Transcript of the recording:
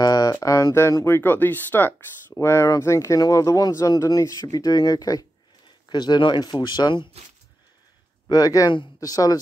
And then we've got these stacks where I'm thinking, well, the ones underneath should be doing okay because they're not in full sun. But again, the salad